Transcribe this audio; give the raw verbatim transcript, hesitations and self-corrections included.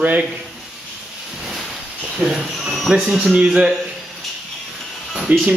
Rig, listening to music, eating.